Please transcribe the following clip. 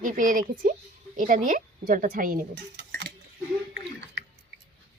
পেরে রেখেছি, এটা দিয়ে জলটা ছাড়িয়ে নেব।